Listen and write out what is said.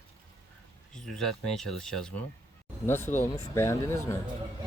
Biz düzeltmeye çalışacağız bunu. Nasıl olmuş? Beğendiniz mi?